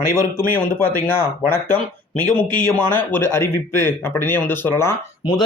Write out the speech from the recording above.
அனைவருக்குமே வந்து பார்த்தீங்கன்னா வணக்கம். மிக முக்கியமான ஒரு அறிவிப்பு அப்படின்னே வந்து சொல்லலாம். முதல்